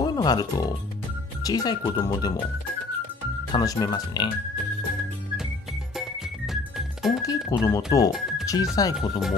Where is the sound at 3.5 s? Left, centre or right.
Centre.